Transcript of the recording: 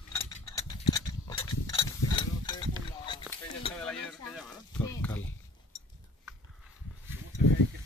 Torcal.